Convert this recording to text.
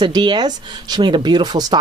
Diaz. She made a beautiful stocking.